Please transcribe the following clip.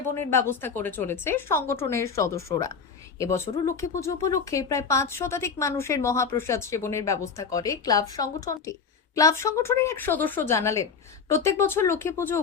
সেবনের ব্যবস্থা করে চলেছে সংগঠনের সদস্যরা। এবছরও লক্ষ্মী পুজো উপলক্ষে প্রায় 5 শতাধিক মানুষের মহাপ্রসাদ সেবনের ব্যবস্থা করে ক্লাব সংগঠনটি। ক্লাব সংগঠনের এক সদস্য জানালেন, প্রত্যেক বছর লক্ষ্মী পুজো।